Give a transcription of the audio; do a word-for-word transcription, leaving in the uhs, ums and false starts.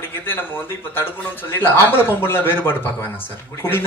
குடிக்கிறது நம்ம வந்து இப்ப தடுக்கணும்னு சொல்லி இல்ல, ஆம்பளை பொம்பளை வேறுபாடு பார்க்க வேணாம் சார். குடி.